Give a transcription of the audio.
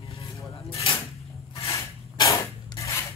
Kuha natin.